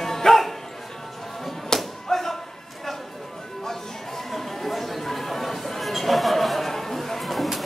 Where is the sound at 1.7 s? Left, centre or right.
Centre.